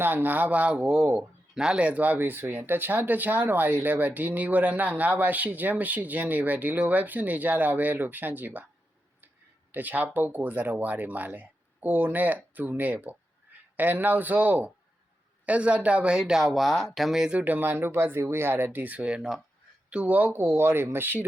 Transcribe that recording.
၅ပါးကိုနားလည်သွားပြီဆိုရင်တခြားတခြားတော်တွေလည်းပဲဒီနီဝရဏ၅ပါးရှိခြင်းမရှိခြင်းတွေပဲဒီလိုပဲဖြစ်နေကြတာပဲလို့ဖြန့်ကြည့်ပါ။တခြားပုဂ္ဂိုလ်သတ္တဝါတွေမှာလည်းကိုနဲ့သူနဲ့ပေါ့။အဲနောက်ဆုံးအဇ္ဈတ္တဗဟိဒ္ဓဝါဓမ္မေသုဓမ္မာနုပဿီဝိဟာရတိဆိုရင်တော့သူရောကိုရောတွေမရှိ။